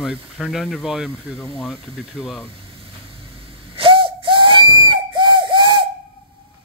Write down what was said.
Turn down your volume if you don't want it to be too loud.